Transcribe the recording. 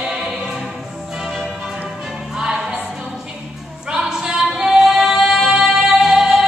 I get no kick from champagne.